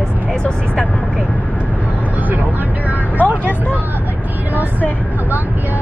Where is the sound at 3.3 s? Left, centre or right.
Left.